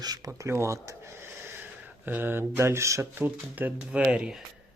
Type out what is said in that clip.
Шпаклювати. Дальше тут, де двері.